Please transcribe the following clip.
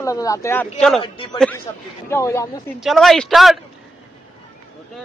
जाते हैं यार। चलो क्या हो जाते सीन। चलो भाई स्टार्ट।